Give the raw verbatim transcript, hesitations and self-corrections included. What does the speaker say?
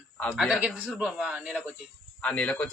ఆ అతనికి ఎంత ఇస్తారు బ్రో నెలకు వచ్చి? ఆ నెలకు.